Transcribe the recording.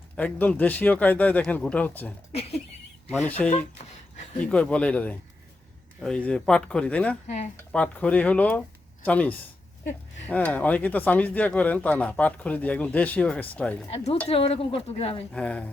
একদম দেশীয় কায়দায় দেখেন গোটা হচ্ছে, মানে সেই কি কয় বলে এটা, ওই যে পাটখড়ি, তাই না? হ্যাঁ। পাটখড়ি হলো চামিচ। হ্যাঁ, অনেকেই তো চামিচ দিয়া করেন, তা না, পাটখড়ি দিয়ে একদম দেশীয় স্টাইল। ধুতরে ওরকম করতো গ্রামে। হ্যাঁ।